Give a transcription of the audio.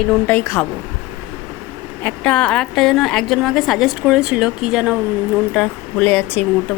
নুনটাই খাবো। আর একটা যেন একজন আমাকে সাজেস্ট করেছিল, কি যেন নুনটা ভুলে যাচ্ছি এই মুহূর্তে।